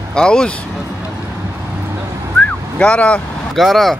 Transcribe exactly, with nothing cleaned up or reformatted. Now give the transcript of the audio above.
Auzi? Gara, gara.